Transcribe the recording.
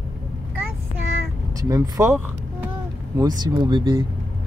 Comme ça. Tu m'aimes fort? Moi aussi, mon bébé.